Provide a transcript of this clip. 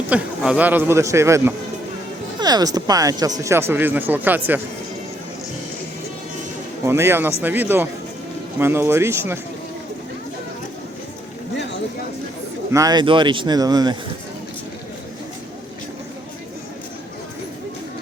А зараз буде ще й видно. Вони виступають час від часу в різних локаціях. Вони є в нас на відео минулорічних. Навіть дворічної давнини.